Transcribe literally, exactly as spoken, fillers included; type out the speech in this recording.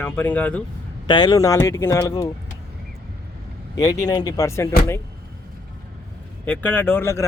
Tampering కాదు. టైర్లు నాలుగిటికి నాలుగు eighty ninety percent ఉన్నాయి. ఎక్కడ డోర్లకు.